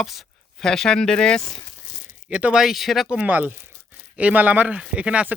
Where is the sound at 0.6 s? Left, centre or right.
Centre.